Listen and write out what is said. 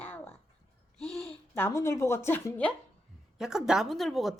나와. 나무늘보 같지 않냐? 약간 나무늘보 같아.